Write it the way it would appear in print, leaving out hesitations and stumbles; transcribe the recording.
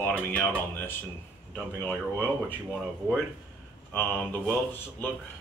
Bottoming out on this and dumping all your oil, which you want to avoid. The welds look